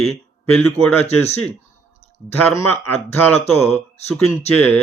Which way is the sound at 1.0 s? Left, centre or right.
Left.